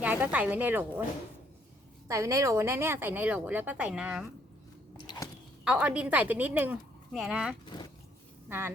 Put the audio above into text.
ยายก็ใส่ไว้ในโหล ใส่ไว้ในโหลนะเนี่ยใส่ในโหลแล้วก็ใส่น้ำ เอาดินใส่ไปนิดนึง เนี่ยนะ